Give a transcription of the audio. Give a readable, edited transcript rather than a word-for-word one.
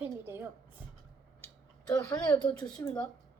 팬이래요. 전 한해가 더 좋습니다.